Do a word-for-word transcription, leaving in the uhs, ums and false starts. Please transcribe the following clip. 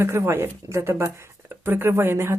Прикриває для тебе, прикриває негатив.